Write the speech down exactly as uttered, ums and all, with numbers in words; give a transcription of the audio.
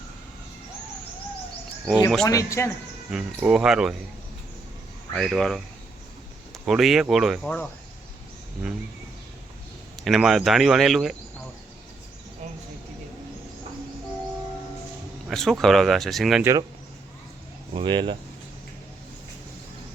ઓ મસ્ત. એ પોની જ છે ને. હમ ઓ હારો હે, હાઈટ વાળો ઘોડો હે, ઘોડો હે. ઘોડો. હમ એને માં ધાણિયું અણેલું હે. ઓમ શ્રી. આ શું ખવડાવતા હશે? સિંગન ચરો વેલા.